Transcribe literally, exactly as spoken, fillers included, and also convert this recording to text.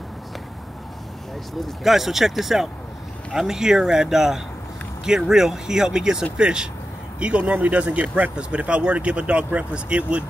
Guys, so check this out. I'm here at uh, Get Real. He helped me get some fish. Eagle normally doesn't get breakfast, but if I were to give a dog breakfast, it would